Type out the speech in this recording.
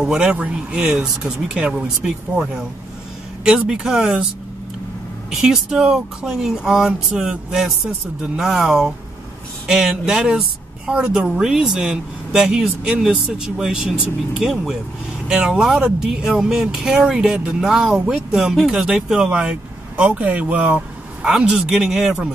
Whatever he is, because we can't really speak for him, is because he's still clinging on to that sense of denial, and that is part of the reason that he's in this situation to begin with. And a lot of DL men carry that denial with them because they feel like, okay, well, I'm just getting head from a